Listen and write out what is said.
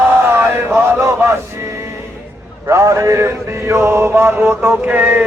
ভালোবাসি, প্রাণের প্রিয় মাগো তোকে।